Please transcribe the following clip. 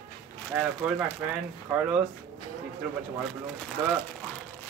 And of course my friend Carlos, he threw a bunch of water balloons, but.